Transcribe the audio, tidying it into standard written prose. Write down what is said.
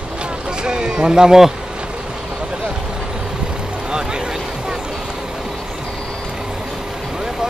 ¿Cómo andamos?